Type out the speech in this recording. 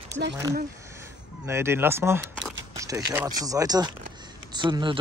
Ne, den lass mal. Stelle ich einmal zur Seite. Zünde.